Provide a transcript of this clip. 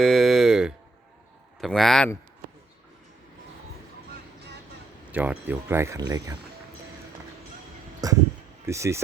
อ ทำงาน จอดอยู่ใกล้คันเล็กครับ PC.